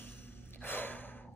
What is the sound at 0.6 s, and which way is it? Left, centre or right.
Gasp, left.